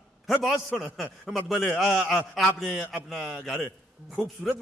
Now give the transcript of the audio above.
है, बहुत सोहना। मतलब आपने अपना घर खूबसूरत।